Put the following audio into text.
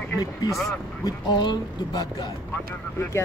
Make peace with all the bad guys.